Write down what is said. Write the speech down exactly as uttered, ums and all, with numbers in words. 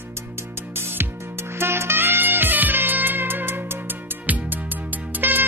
(no speech)